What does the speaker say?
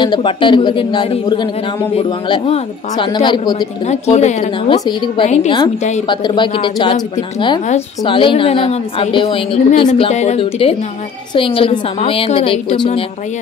அந்த பட்டம் இருக்கு பார்த்தீங்களா, அந்த முருகனுக்கு நாமம் போடுவாங்களே, ஸோ அந்த மாதிரி போட்டுட்டு இருந்தாங்க. ஸோ இதுக்கு பார்த்தீங்கன்னா 10 ரூபாய் கிட்ட சார்ஜ் பண்ணாங்க. ஸோ அதையும் நாங்கள் அப்படியே எங்கள் குட்டீஸ்க்கெலாம் போட்டு விட்டு, ஸோ எங்களுக்கு செம்மையாக இந்த டே போச்சுங்க. நிறைய.